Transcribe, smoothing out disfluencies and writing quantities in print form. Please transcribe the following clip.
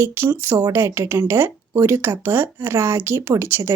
Baking soda ഇട്ടിട്ടുണ്ട്. 1 cup ragi പൊടിച്ചത്.